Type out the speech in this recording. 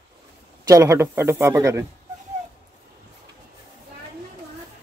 चलो हटो हटो, पापा कर रहे हैं।